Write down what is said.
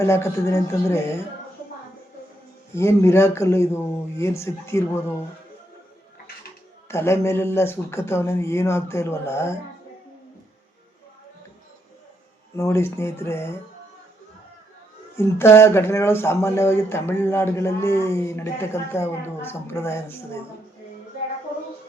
ಹಾಕತ್ತಿದ್ದಾನೆ ಅಂತಂದರೆ ಏನು ಮಿರಾಕಲ್ ಇದು, ಏನು ಶಕ್ತಿ ಇರ್ಬೋದು. ತಲೆ ಮೇಲೆಲ್ಲ ಸುರ್ಕತ್ತವನೇ, ಏನೂ ಆಗ್ತಾ ಇಲ್ವಲ್ಲ. ನೋಡಿ ಸ್ನೇಹಿತರೆ, ಇಂಥ ಘಟನೆಗಳು ಸಾಮಾನ್ಯವಾಗಿ ತಮಿಳುನಾಡುಗಳಲ್ಲಿ ನಡೀತಕ್ಕಂಥ ಒಂದು ಸಂಪ್ರದಾಯ ಅನಿಸ್ತದೆ ಇದು.